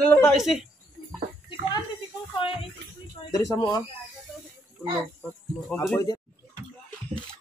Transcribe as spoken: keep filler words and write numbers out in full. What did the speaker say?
Lang ta isi. Si Kuan, si Kukoy, si Kukoy. Diri sa mo ah. Ulo, tatlo. Oh, diri.